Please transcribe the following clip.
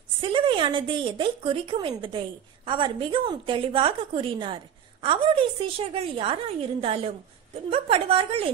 சிலுவையானது எதை குறிக்கும் என்பதை அவர் மிகவும் தெளிவாக கூறினார். அவருடைய சீஷர்கள் யாராயிருந்தாலும் துன்பப்படுவார்கள்.